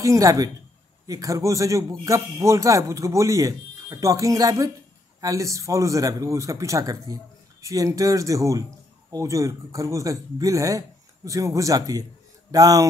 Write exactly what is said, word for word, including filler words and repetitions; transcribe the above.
Talking rabbit, ये खरगोश है जो गप बोलता है, उसको बोली है। Talking rabbit, Alice follows the rabbit, वो उसका पीछा करती है। She enters the hole, और जो खरगोश का बिल है उसी में घुस जाती है। डाउन।